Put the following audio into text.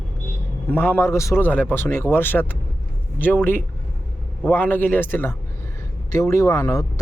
महामार्ग सुरू झाल्यापासून एक वर्षात जेवढी वाहनं गेली असतील ना, तेवढी वाहनं.